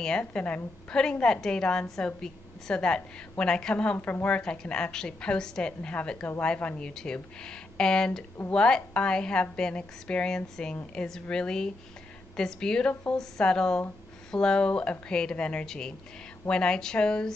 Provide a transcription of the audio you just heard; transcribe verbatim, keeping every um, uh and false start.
And I'm putting that date on so be, so that when I come home from work, I can actually post it and have it go live on YouTube. And what I have been experiencing is really this beautiful, subtle flow of creative energy. When I chose